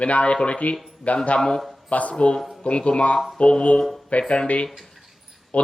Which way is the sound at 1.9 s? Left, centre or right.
Left.